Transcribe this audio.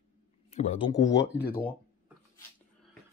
Et voilà, donc on voit, il est droit.